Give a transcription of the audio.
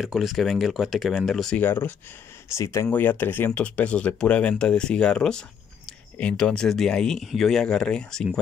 Miércoles que venga el cuate que vende los cigarros. Si tengo ya 300 pesos de pura venta de cigarros, entonces de ahí yo ya agarré 50.